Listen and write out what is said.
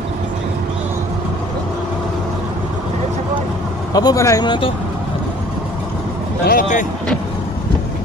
Opo, palahin mo na to. Okay.